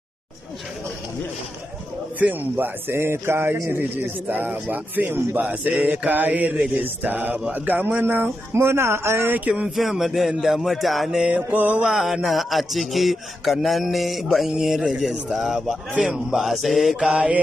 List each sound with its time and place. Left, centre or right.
2.1 s mantra: right
2.9 s a man's voice: right
4.3 s mantra: right
7.5 s speech: right
9.3 s mantra: right
9.8 s speech: centre
11.2 s music: right
11.8 s speech: centre
16.9 s mantra: centre